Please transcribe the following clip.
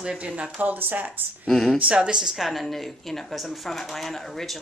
Lived in cul-de-sacs. So this is kind of new, you know, because I'm from Atlanta originally.